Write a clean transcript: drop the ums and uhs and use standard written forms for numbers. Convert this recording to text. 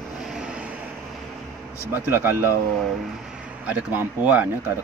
Sebab itulah kalau ada kemampuan ya, kalau ada.